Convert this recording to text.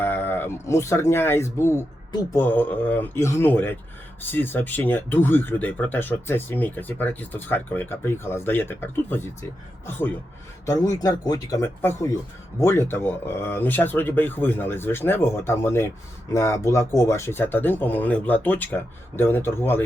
Мусорня СБУ тупо ігнорять всі сообщення других людей про те, що це сімейка сепаратистів з Харкова, яка приїхала, здає тепер тут позиції, похую. Торгують наркотиками, похую. Более того, ну, зараз вроде бы їх вигнали з Вишневого, там вони на Булакова 61, по-моєму, у них була точка, де вони торгували.